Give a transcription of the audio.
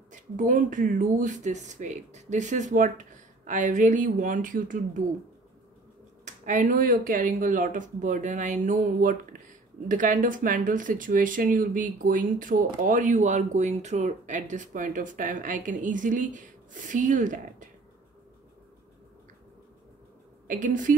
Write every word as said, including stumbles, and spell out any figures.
Don't lose this faith. This is what I really want you to do. I know you're carrying a lot of burden. I know what the kind of mental situation you'll be going through or you are going through at this point of time. I can easily feel that. I can feel.